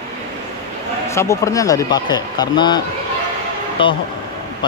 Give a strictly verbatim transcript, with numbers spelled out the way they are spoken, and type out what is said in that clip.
Subwoofernya nggak dipakai karena toh.